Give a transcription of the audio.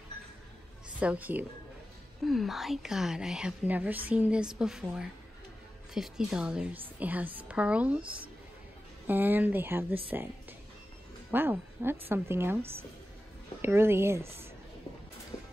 So cute. Oh my god, I have never seen this before. $50. It has pearls and they have the scent. Wow, that's something else. It really is.